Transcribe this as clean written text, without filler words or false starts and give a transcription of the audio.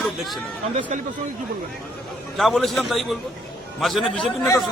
লোক দেখছে না। সন্দেশখালী প্রসঙ্গে কি বলবেন? যা বলেছিলাম তাই বলবো। মাঝখানে বিজেপির নেতা।